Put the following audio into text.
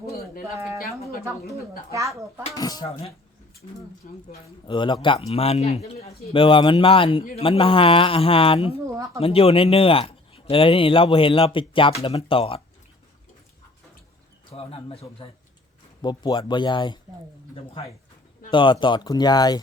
เดี๋ยวเราไปจับเอากระดูกมันตอด จับเอาก็ เช้าเนี้ย เออ เรากำมัน แบบว่ามันมาหาอาหาร มันอยู่ในเนื้อ แล้วทีนี้เราบ่เห็น เราไปจับแล้วมันตอด ก็เอาน้ำมาสมใส่ บ่ปวดบ่ยาย มันจะบ่ไข้ ต่อตอดคุณยาย